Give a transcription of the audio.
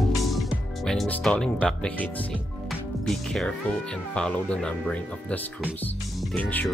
When installing back the heatsink, be careful and follow the numbering of the screws to ensure